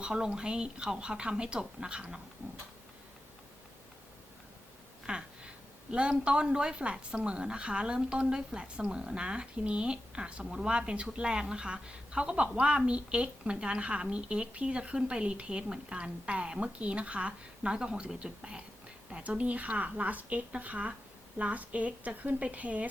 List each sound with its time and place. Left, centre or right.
0.0 s a woman's voice: centre
5.0 s a sound: centre
5.9 s a woman's voice: right